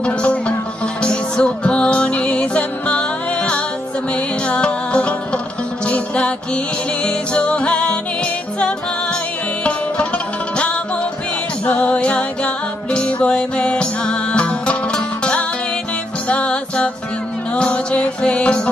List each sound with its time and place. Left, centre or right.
0.0 s music: centre